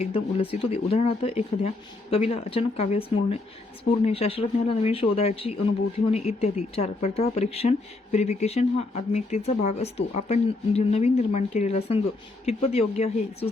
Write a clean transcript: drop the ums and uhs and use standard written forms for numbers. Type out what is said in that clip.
एकदम उल्लसित होते. उदाहरणार्थ, एखाद्या कवीला अचानक काव्य स्फुरणे, शास्त्रज्ञाला नवीन शोधाची अनुभूती होणे इत्यादी. 4. पडताळा परीक्षण, व्हेरिफिकेशन हा आत्मिकतेचा भाग असतो. आपण नवीन निर्माण केलेला संघ कितपत योग्य आहे?